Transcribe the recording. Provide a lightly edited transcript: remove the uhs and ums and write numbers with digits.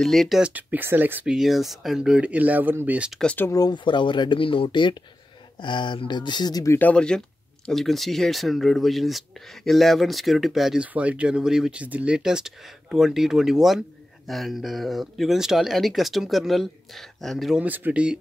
The latest Pixel Experience Android 11 based custom ROM for our Redmi Note 8, and this is the beta version. As you can see here, its Android version is 11, security patch is 5 January, which is the latest 2021, and you can install any custom kernel, and the ROM is pretty